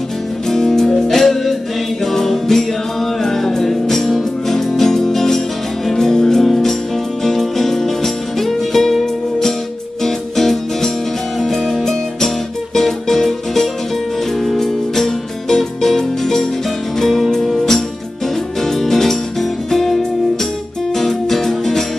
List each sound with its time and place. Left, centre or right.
0.5 s music: centre